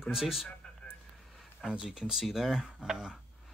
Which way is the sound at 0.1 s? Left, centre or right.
Centre.